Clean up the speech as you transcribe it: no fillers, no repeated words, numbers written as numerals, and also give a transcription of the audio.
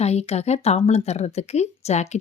தாய்க்காக தாம்பூலம் தர்றதுக்கு ஜாக்கெட்.